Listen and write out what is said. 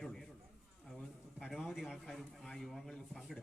അതുകൊണ്ട് പരമാവധി ആൾക്കാരും ആ യോഗങ്ങളിൽ പങ്കെടുക്കും.